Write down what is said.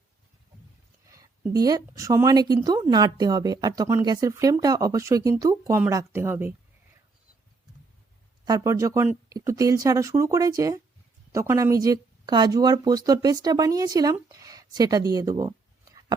দিয়ে সমানে কিন্তু নাড়তে হবে, আর তখন গ্যাসের ফ্লেমটা অবশ্যই কিন্তু কম রাখতে হবে। তারপর যখন একটু তেল ছাড়া শুরু করেছে তখন আমি যে কাজু আর পোস্তর পেস্টটা বানিয়েছিলাম সেটা দিয়ে দেবো।